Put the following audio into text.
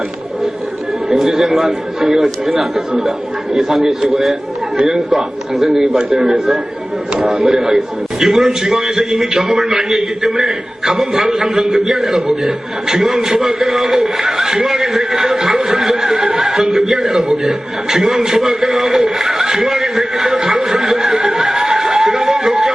경주 지역만 신경을 쓰지는 않겠습니다. 이 3개 시군의 균형과 상생적인 발전을 위해서 노력하겠습니다. 이분은 중앙에서 이미 경험을 많이 했기 때문에 가면 바로 삼성급이야 내가 보기에. 중앙초등학교 나오고 중앙에서 했기 때문에 바로 삼성급이야 내가 보기에. 중앙초등학교 나오고 중앙에서 했기 때문에 바로 삼성급이야. 그런 건 걱정.